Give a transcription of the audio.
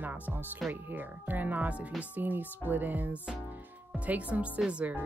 Knots on straight hair. Strand knots, if you see any split ends, take some scissors.